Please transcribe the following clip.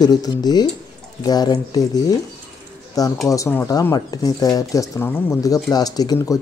తిరుగుతుంది, గ్యారంటీ ఇది. దానికోసం ఒకట మట్టిని తయారు చేస్తున్నాను. ముందుగా ప్లాస్టిక్ గిన్నెకి.